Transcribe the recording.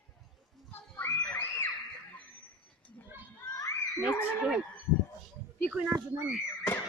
Neće. Pikuj nazad, nemoj.